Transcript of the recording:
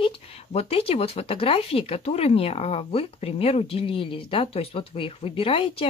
Вот эти вот фотографии, которыми вы, к примеру, делились, да, то есть вот вы их выбираете.